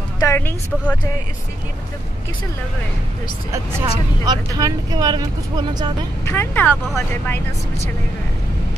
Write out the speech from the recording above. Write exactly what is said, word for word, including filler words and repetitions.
Turnings बहुत है, इसीलिए मतलब कैसे लग रहा है उधर से। अच्छा, अच्छा और ठंड के बारे में कुछ बोलना चाहते हैं? ठंडा बहुत है, माइनस में चले गए।